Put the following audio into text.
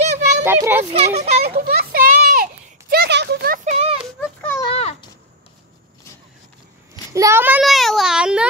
Dá pra ver. Eu quero ir com você. Tia, eu quero com você. Me busca lá. Não, Manuela, não.